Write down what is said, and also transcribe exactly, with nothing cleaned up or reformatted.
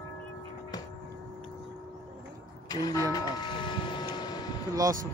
Indian philosophy.